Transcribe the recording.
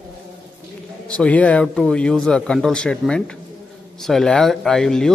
So here I have to use a control statement. So I will use